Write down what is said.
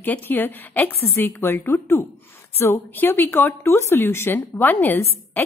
Get here x is equal to 2. So here we got two solutions. One is x